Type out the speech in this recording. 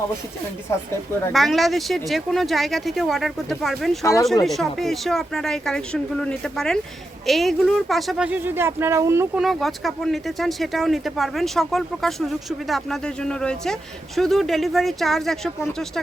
অবশ্যই চ্যানেলটি সাবস্ক্রাইব করে রাখবেন। বাংলাদেশের যে কোনো জায়গা থেকে অর্ডার করতে পারবেন। সরাসরি শপে এসেও আপনারা এই কালেকশনগুলো নিতে পারেন। এইগুলোর পাশাপাশি যদি আপনারা অন্য কোনো গজ কাপড় নিতে চান, সেটাও নিতে পারবেন। সকল প্রকার সুযোগ সুবিধা আপনাদের জন্য রয়েছে। শুধু ডেলিভারি চার্জ 150 টাকা।